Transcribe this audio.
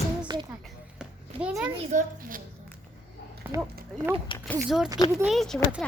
Yeter. Benim Senin zor Yok yok, zor gibi değil ki Batıray.